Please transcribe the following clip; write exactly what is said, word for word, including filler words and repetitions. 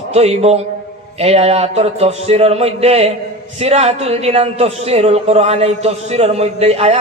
হইব। এই আয়াতর তফসিরের মধ্যে সিরাতুল জিনান তফসিরুল কোরআন, এই তফসিরের মধ্যে আয়াত।